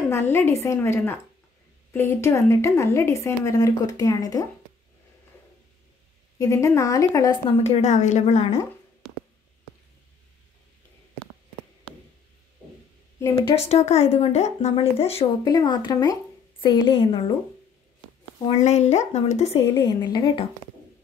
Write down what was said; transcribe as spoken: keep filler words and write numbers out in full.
നല്ല ഡിസൈൻ വരുന്ന പ്ലീറ്റ് വന്നിട്ട് നല്ല ഡിസൈൻ വരുന്നൊരു കുർത്തിയാണിത്. ഇതിന്റെ നാല് കളേഴ്സ് നമുക്കിവിടെ അവൈലബിൾ ആണ്. ലിമിറ്റഡ് സ്റ്റോക്ക് ആയതുകൊണ്ട് നമ്മളിത് ഷോപ്പിൽ മാത്രമേ സെയിൽ ചെയ്യുന്നുള്ളൂ. ഓൺലൈനിൽ നമ്മളിത് സെയിൽ ചെയ്യുന്നില്ല കേട്ടോ.